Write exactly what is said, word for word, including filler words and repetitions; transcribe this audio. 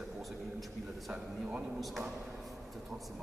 Der große Gegenspieler des heiligen Hieronymus war, hatte trotzdem.